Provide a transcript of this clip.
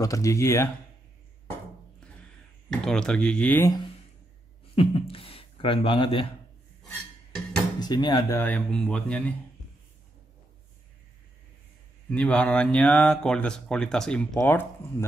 Dokter gigi ya. Untuk dokter gigi. Keren banget ya. Di sini ada yang pembuatnya nih. Ini barangnya kualitas import.